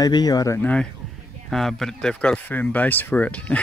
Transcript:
Maybe, I don't know. But they've got a firm base for it.